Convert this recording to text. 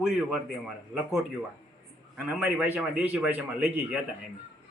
પૂરવી પડતી અમારે લખોટીયું, અને અમારી ભાષામાં, દેશી ભાષામાં લગી કહેતા એમ.